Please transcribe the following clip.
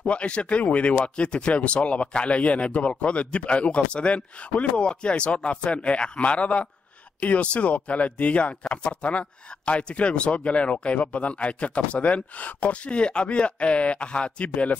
Waa ay shaqayn weyday. Waa kii Tigreegu soo laba kacleeyeen ee gobolkooda dib ay u qabsadeen, weliba waa kii ay soo dhaafeen ee Axmaarada iyo sidoo kale deegaanka Canfartana ay Tigreegu soo galeen oo qaybo badan ay ka qabsadeen. Qorshihii Abiya ee ahaa TPLF.